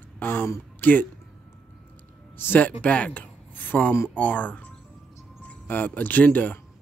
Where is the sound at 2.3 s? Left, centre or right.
Left.